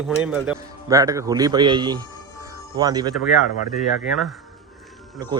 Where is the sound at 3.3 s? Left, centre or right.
Left.